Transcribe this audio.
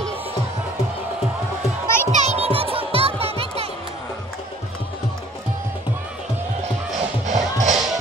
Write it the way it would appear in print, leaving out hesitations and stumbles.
भाई टाइनी तो छोटा होता है ना, टाइनी।